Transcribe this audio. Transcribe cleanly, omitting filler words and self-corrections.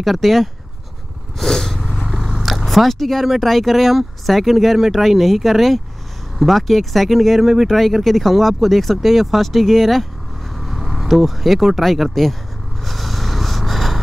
करते हैं। First gear में ट्राई कर रहे हैं हम, सेकंड गियर में ट्राई नहीं कर रहे। बाकी एक सेकंड गियर में भी ट्राई करके दिखाऊंगा आपको। देख सकते हैं ये फर्स्ट गियर है, तो एक और ट्राई करते हैं।